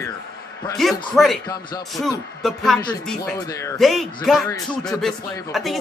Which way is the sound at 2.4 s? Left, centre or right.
Centre.